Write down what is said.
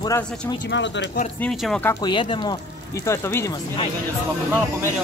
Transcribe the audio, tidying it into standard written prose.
Burazer, sad ćemo ići malo do Rekord, snimit ćemo kako jedemo i to je to, vidimo se. Ajde, malo pomerio.